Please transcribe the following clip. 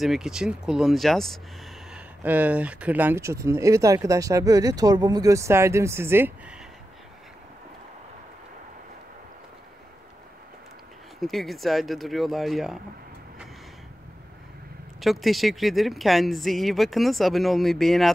Temizlemek için kullanacağız. Kırlangıç otunu. Evet arkadaşlar, böyle torbamı gösterdim size. Ne güzel de duruyorlar ya. Çok teşekkür ederim. Kendinize iyi bakınız. Abone olmayı, beğeni